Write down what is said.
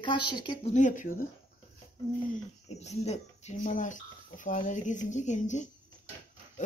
Birkaç şirket bunu yapıyordu. Bizim de firmalar o fuarları gezince gelince.